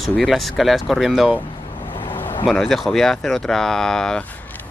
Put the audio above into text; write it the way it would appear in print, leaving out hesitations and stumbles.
Subir las escaleras corriendo. Bueno, os dejo, voy a hacer otra.